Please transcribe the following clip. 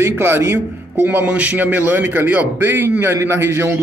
Bem clarinho, com uma manchinha melânica ali, ó, bem ali na região do